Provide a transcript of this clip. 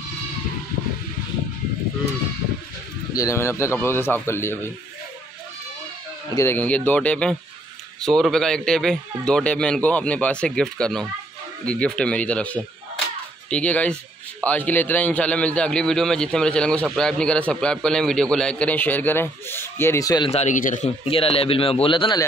ये मैंने अपने कपड़ों से साफ़ कर लिया भाई। ये देखेंगे दो टेप हैं, 100 रुपये का एक टेप है, दो टेप मैं इनको अपने पास से गिफ्ट कर रहा हूँ, ये गिफ्ट है मेरी तरफ से। ठीक है गाइस, आज के लिए इतना ही। इंशाल्लाह मिलते हैं अगली वीडियो में। जिसने मेरे चैनल को सब्सक्राइब नहीं करा सब्सक्राइब कर लें, वीडियो को लाइक करें, शेयर करें। ये रिसोल अंसारी की चरखी, ये रहा लेबल में बोला था ना।